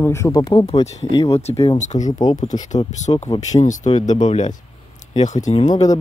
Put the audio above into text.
Решил попробовать, и вот теперь вам скажу по опыту, что песок вообще не стоит добавлять. Я хоть и немного добавил,